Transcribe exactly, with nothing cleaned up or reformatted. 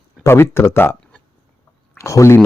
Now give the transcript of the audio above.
పవిత్రత, హోలీనెస్.